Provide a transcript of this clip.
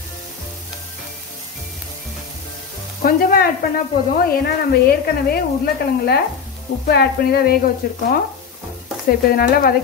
கொஞ்சமாக ஆட் பண்ணால் போதும், ஏன்னா நம்ம ஏற்கனவே உருளைக்கிழங்குல உப்பு ஆட் பண்ணி தான் வேக வச்சுருக்கோம். ஸோ இப்போ இதை நல்லா வதக்கி.